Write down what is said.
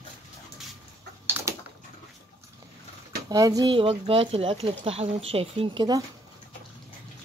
ادي وجبات الأكل بتاعها زي ما أنتم شايفين كده.